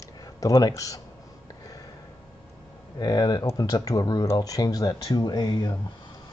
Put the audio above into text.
The Linux, and it opens up to a root. I'll change that to a